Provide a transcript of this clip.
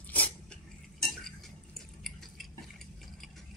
(no speech)